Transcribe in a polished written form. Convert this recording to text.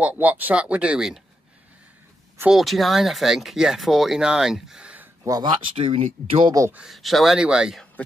What's that we're doing? 49, I think. Yeah, 49. Well, that's doing it double. So anyway, the